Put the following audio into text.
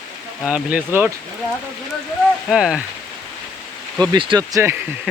Village road. হ্যাঁ, খুব বৃষ্টি হচ্ছে।